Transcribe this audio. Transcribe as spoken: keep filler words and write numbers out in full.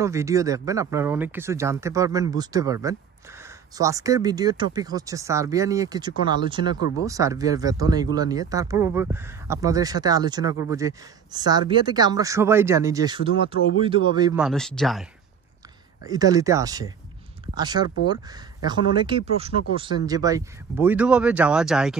Video দেখবেন, আপনারা অনেক কিছু জানতে পারবেন, বুঝতে পারবেন। সো আজকের ভিডিও টপিক হচ্ছে সার্বিয়া নিয়ে কিছুক্ষণ আলোচনা করব, সার্বিয়ার বেতন এইগুলো নিয়ে। তারপর আপনাদের সাথে আলোচনা করব যে সার্বিয়া থেকে আমরা সবাই জানি যে শুধুমাত্র অবৈধভাবেই মানুষ যায়, ইতালিতে আসে। আসার পর এখন অনেকেই প্রশ্ন করছেন যে ভাই বৈধভাবে যাওয়া যায় কি?